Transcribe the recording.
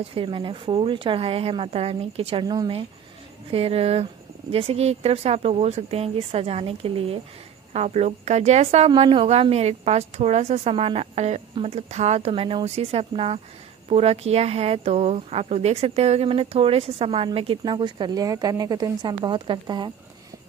फिर मैंने फूल चढ़ाया है माता रानी के चरणों में। फिर जैसे कि एक तरफ से आप लोग बोल सकते हैं कि सजाने के लिए आप लोग का जैसा मन होगा, मेरे पास थोड़ा सा सामान मतलब था तो मैंने उसी से अपना पूरा किया है। तो आप लोग देख सकते हो कि मैंने थोड़े से सामान में कितना कुछ कर लिया है। करने को तो इंसान बहुत करता है।